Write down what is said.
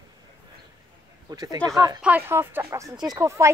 What do you think of half pug, half Jack Russell. She's called.